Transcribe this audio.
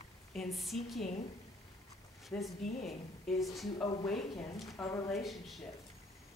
In seeking this being is to awaken a relationship.